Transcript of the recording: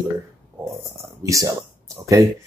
Or reseller. Okay.